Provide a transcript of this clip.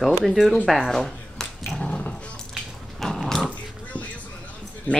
Goldendoodle Battle.